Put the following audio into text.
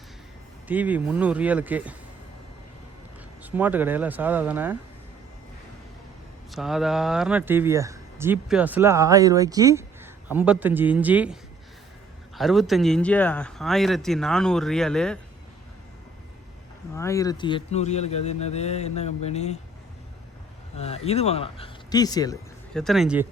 TV 300 ரியாலுக்கு. Smart கிடையாது, சாதா தானே. சாதாரண டிவியை ஜிபிஎஸில் 1000 ரூபாய்க்கு 55 இன்ச்சு, 65 இன்ச்சு 1400 ரியாலு. 1800 ரியாலுக்கு. அது என்னது, என்ன கம்பெனி? இது வாங்கலாம். டிசிஎல். எத்தனை இன்ச்சு?